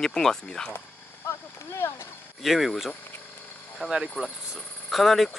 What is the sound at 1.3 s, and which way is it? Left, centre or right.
Clip-clop, left.